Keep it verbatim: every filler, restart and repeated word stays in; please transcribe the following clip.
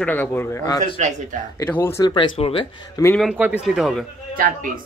টাকা পড়বে। Wholesale price এটা। এটা হোলসেল প্রাইস পড়বে। তো মিনিমাম কয় পিস নিতে হবে? চার পিস।